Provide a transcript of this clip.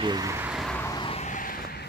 ہے جی۔